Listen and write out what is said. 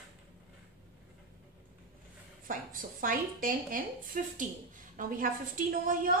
5. So 5, 10 and 15. Now we have 15 over here.